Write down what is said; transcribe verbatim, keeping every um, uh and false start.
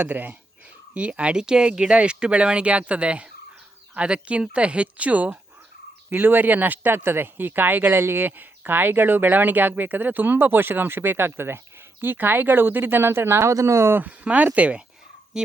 ಆದರೆ ಈ ಅಡಿಕೆ ಗಿಡ ಎಷ್ಟು ಬೆಳವಣಿಗೆ ಆಗ್ತದೆ, ಅದಕ್ಕಿಂತ ಹೆಚ್ಚು ಇಳುವರಿಯ ನಷ್ಟ ಆಗ್ತದೆ. ಈ ಕಾಯಿಗಳಲ್ಲಿ ಕಾಯಿಗಳು ಬೆಳವಣಿಗೆ ಆಗಬೇಕಾದ್ರೆ ತುಂಬ ಪೋಷಕಾಂಶ ಬೇಕಾಗ್ತದೆ. ಈ ಕಾಯಿಗಳು ಉದುರಿದ ನಂತರ ನಾವು ಅದನ್ನು ಮಾರ್ತೇವೆ. ಈ.